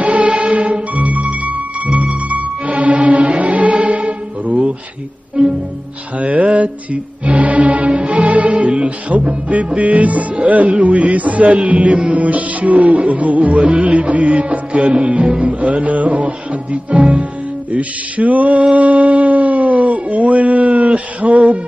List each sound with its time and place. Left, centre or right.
0.0 s music: right
2.2 s music: right
6.1 s music: right
15.4 s music: right